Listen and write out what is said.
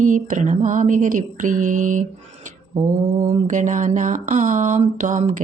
പ്രണമാമി ഹരിപ്രിയേ. ഓം ഗണാനാം ത്വാം.